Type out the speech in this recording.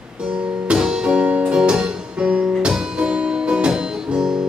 (no speech)